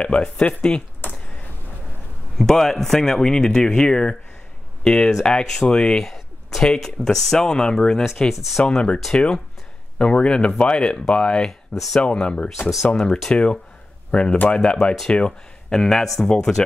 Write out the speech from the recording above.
By 50. But the thing that we need to do here is actually take the cell number, in this case it's cell number 2, and we're going to divide it by the cell number. So cell number 2, we're going to divide that by 2, and that's the voltage.